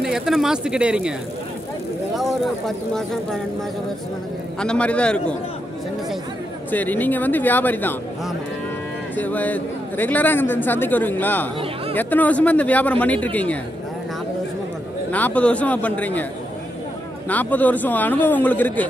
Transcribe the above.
எத்தனை மாதத்துக்கு கிடையாதுங்க? இதெல்லாம் ஒரு 10 மாதம் 12 மாதம் வருஷம் அந்த மாதிரி தான் இருக்கும். சின்ன சைஸ். சரி, நீங்கள் வந்து வியாபாரி தான்? ஆமாம். சரி, ரெகுலராக இந்த சந்தைக்கு வருவீங்களா? எத்தனை வருஷமா இந்த வியாபாரம் பண்ணிட்டு இருக்கீங்க? 40 வருஷமா பண்ணுறோம். 40 வருஷமா பண்ணுறீங்க. 40 வருஷம் அனுபவம் உங்களுக்கு இருக்கு.